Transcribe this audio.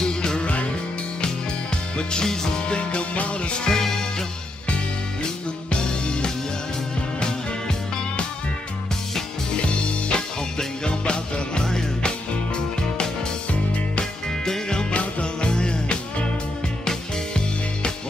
To the right. But Jesus, think about a stranger in the night. I'm thinking about the lion. Thinking about the lion.